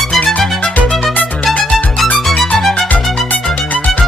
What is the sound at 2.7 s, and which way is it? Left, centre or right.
Music, left.